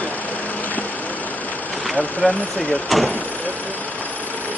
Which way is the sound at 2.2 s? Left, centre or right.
Left.